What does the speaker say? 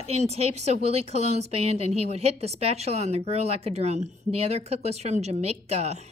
In tapes of Willie Colon's band, and he would hit the spatula on the grill like a drum. The other cook was from Jamaica.